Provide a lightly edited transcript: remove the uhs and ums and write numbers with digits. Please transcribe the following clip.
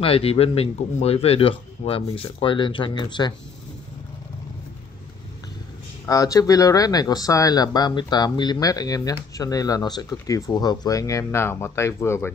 Này thì bên mình cũng mới về được và mình sẽ quay lên cho anh em xem. Chiếc Villeret này có size là 38mm anh em nhé, cho nên là nó sẽ cực kỳ phù hợp với anh em nào mà tay vừa và.